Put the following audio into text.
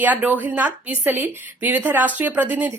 R Rohilnath, P Saleel, വിവിധ രാഷ്ട്രീയ പ്രതിനിധികൾ.